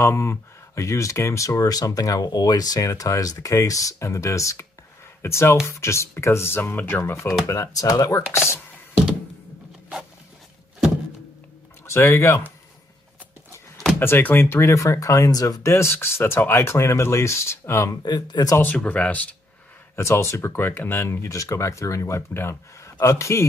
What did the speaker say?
From a used game store or something, I will always sanitize the case and the disc itself, just because I'm a germaphobe, and that's how that works. So there you go. That's how you clean three different kinds of discs. That's how I clean them, at least. It's all super fast. It's all super quick. And then you just go back through and you wipe them down. A key.